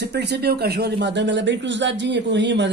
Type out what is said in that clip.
Você percebeu o cachorro de madame, ela é bem cruzadinha com rima.